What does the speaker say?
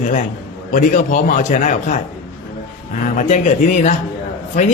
ข็งแรง วันนี้ก็พร้อมมาเอาชนะกับค่าย มาแจ้งเกิดที่นี่นะ ไฟต์นี้